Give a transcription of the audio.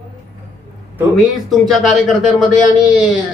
तुम्हीच तुमच्या कार्यकर्त्यांमध्ये आणि.